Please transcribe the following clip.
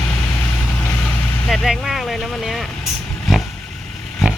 แดดแรงมากเลยนะวันนี้